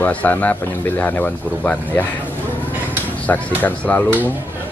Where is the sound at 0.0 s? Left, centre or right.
Left.